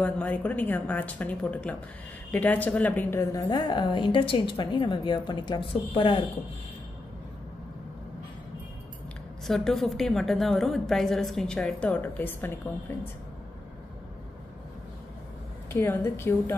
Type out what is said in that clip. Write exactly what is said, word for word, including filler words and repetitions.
அந்த மாதிரி கூட நீங்கள் மேட்ச் பண்ணி போட்டுக்கலாம். டிட்டாச்சபிள் அப்படின்றதுனால இன்டர்சேஞ்ச் பண்ணி நம்ம வியர் பண்ணிக்கலாம். சூப்பராக இருக்கும். So two fifty மட்டும்தான் வரும். வித் ப்ரைஸோட ஸ்க்ரீன்ஷாட் எடுத்து ஆர்டர் ப்ளேஸ் பண்ணிக்கோங்க ஃப்ரெண்ட்ஸ். கீழே வந்து க்யூட்டான.